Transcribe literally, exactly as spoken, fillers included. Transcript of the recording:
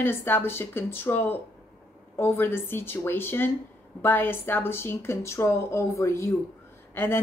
Establish a control over the situation by establishing control over you. And then